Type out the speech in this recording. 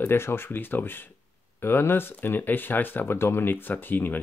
Der Schauspieler hieß, glaube ich, Ernest. In den Echt heißt er aber Dominic Satini, wenn